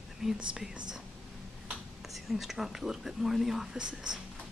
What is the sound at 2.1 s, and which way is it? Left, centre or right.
Speech, centre.